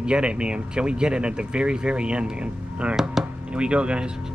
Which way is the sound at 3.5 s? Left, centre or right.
Right.